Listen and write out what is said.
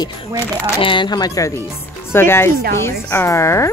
Where they are. And how much are these? So guys, these are